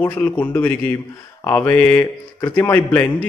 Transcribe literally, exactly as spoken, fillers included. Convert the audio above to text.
എക്സ്പോഷറിൽ കൊണ്ടുവരികയും അവയെ കൃത്യമായി ബ്ലെൻഡ്.